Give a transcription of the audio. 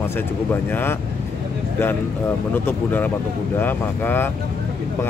Masanya cukup banyak dan menutup Bundaran Patung Kuda, maka.